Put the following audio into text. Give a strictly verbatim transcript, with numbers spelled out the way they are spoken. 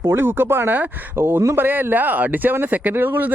പൊളി ഹുക്കപ്പാണ്, ഒന്നും പറയാനില്ല. അടിച്ചവനെ സെക്കൻഡുകൾക്കുള്ളിൽ.